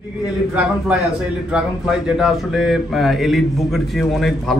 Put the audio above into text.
Elite dragon fly আছে, elite dragon fly যেটা আসলে এলিট বুকের চেয়ে অনেক ভালো।